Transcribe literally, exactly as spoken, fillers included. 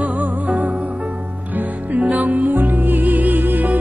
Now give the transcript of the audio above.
Nang muli.